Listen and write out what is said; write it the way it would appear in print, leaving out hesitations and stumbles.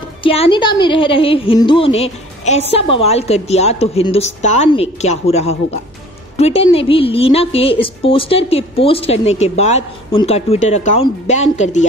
Canada में रह रहे हिंदुओं ने ऐसा बवाल कर दिया तो हिंदुस्तान में क्या हो रहा होगा। ट्विटर ने भी लीना के इस पोस्टर के पोस्ट करने के बाद उनका Twitter account ban कर दिया।